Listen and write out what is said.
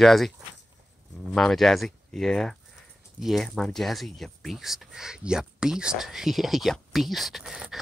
Jazzy. Mama Jazzy. Yeah. Yeah, Mama Jazzy, you beast. You beast. Yeah, you beast.